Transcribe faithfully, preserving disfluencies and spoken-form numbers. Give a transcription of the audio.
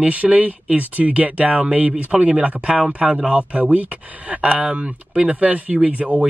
Initially is to get down, maybe it's probably gonna be like a pound, pound and a half per week. Um, but in the first few weeks, it always